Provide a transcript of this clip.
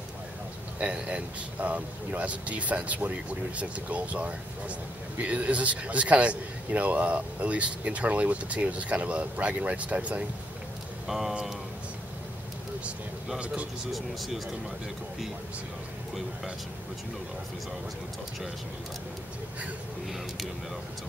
And as a defense, what do you think the goals are? Is this kind of, at least internally with the team, is this kind of a bragging rights type thing? No, the coaches just want to see us come out there and compete and play with passion. But you know the offense always going to talk trash in the locker room. So we're not going to give them that opportunity.